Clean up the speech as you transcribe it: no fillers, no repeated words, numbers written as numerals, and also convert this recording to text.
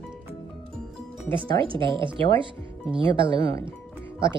The story today is George's New Balloon. Look at